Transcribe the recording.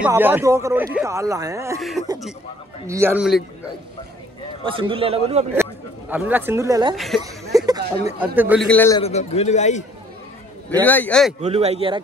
बाबा 2 करोड़ की कार लाए हैं। जी यार मलिक। और सिंदूर ले ला गोलू अपने लाख सिंदूर ले ला। अब तो गोली के ले रहा था। गोलू भाई, गोलू भाई, ए गोलू भाई कह रहा।